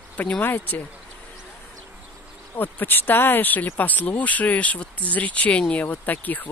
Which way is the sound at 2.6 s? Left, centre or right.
Left.